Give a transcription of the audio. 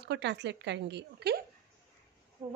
को ट्रांसलेट करेंगे। ओके।